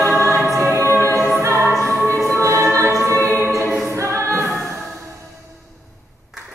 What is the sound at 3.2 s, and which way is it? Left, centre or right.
Music, left.